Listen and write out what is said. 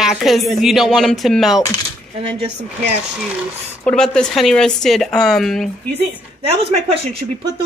Because you don't want them to melt. And then just some cashews. What about this honey roasted? You think that was my question? Should we put